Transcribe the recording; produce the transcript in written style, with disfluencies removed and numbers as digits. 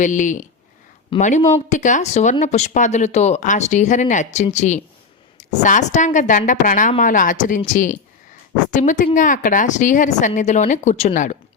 వెళ్ళి మణిమౌక్తిక సువర్ణ పుష్పాదులతో ఆ శ్రీహరిని అర్చించి సాష్టాంగ దండ ప్రణామాలు ఆచరించి స్థిమితంగా అక్కడ శ్రీహరి సన్నిధిలోనే కూర్చున్నాడు.